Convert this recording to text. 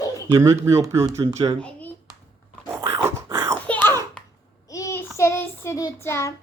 Yemek mi yapıyorsun sen? Evet. İyi seni süreceğim.